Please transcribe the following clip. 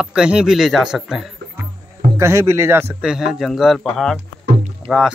आप कहीं भी ले जा सकते हैं, कहीं भी ले जा सकते हैं, जंगल पहाड़ रास्ता।